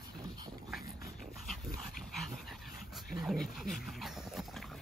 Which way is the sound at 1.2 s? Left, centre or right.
Centre.